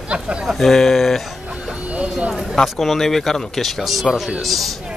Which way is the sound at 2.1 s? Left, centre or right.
Centre.